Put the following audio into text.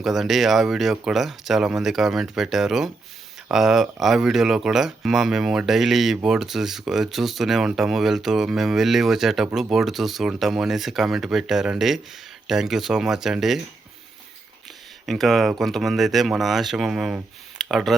కదండి, ఆ వీడియో కూడా చాలామంది కామెంట్ పెట్టారు. ఆ వీడియోలో కూడా అమ్మ మేము డైలీ ఈ బోర్డు చూస్తూనే ఉంటాము, మేము వెళ్ళి వచ్చేటప్పుడు బోర్డు చూస్తూ ఉంటాము అనేసి కామెంట్ పెట్టారండి. Thank you so much అండి. ఇంకా కొంతమంది అయితే మన ఆశ్రమం అడ్రస్.